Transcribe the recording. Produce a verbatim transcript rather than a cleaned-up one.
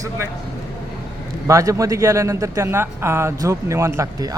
दिसत नाही. भाजपमध्ये गेल्यानंतर त्यांना आ, झोप निवांत लागते.